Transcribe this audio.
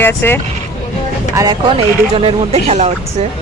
গেছে, আর এখন এই দুজনের মধ্যে খেলা হচ্ছে।